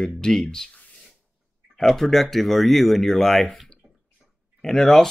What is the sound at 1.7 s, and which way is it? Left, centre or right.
Speech, centre.